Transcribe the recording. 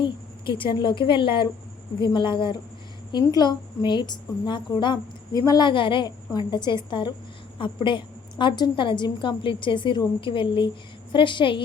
కిచెన్లోకి వెళ్ళారు విమలా గారు. ఇంట్లో మెయిడ్స్ ఉన్నా కూడా విమలా గారే వంట చేస్తారు. అప్పుడే అర్జున్ తన జిమ్ కంప్లీట్ చేసి రూమ్కి వెళ్ళి ఫ్రెష్ అయ్యి.